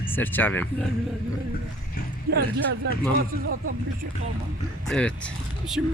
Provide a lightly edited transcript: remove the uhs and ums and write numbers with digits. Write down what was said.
Ser çavê min. Güle güle, güle güle. Gel, gel, gel. Çarşı zaten bir şey kalmadı. Evet. Şimdi.